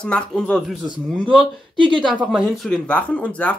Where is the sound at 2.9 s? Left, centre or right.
Left.